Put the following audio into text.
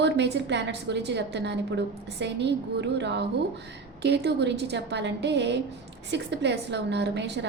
4 major planets గురించి చెప్తున్నాను ఇప్పుడు. శని, గురు, రాహు, కేతు గురించి చెప్పాలంటే 6th ప్లేస్లో ఉన్నారు మేష.